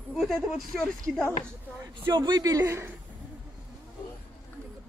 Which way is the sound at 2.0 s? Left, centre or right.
Right.